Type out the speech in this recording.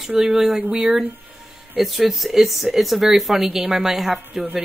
It's really, really like weird. It's a very funny game. I might have to do a video.